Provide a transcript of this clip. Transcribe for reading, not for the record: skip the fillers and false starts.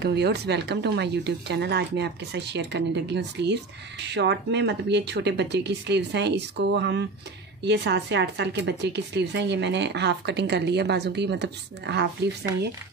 Viewers, welcome to my YouTube channel. आज मैं आपके साथ शेयर करने लगी हूँ स्लीव्स शॉर्ट में, मतलब ये छोटे बच्चे की स्लीव्स हैं। इसको हम ये 7 से 8 साल के बच्चे की स्लीव्स हैं। ये मैंने हाफ कटिंग कर ली है बाजू की, मतलब हाफ स्लीव्स हैं ये।